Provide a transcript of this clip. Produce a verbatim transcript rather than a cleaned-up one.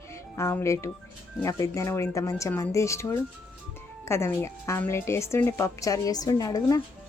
Omelette. ఇంకా పెద్దయినా కూడా ఇంత మంచిగా మంది వేసేటోడు కదా. ఇక ఆమ్లెట్ వేస్తుండే, పప్పుచారు చేస్తుండే అడుగున.